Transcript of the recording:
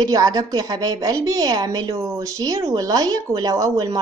الفيديو عجبكم يا حبايب قلبي اعملوا share و like، ولو أول مرة.